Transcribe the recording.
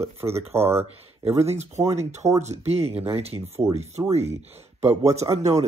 For the car, everything's pointing towards it being a 1943, but what's unknown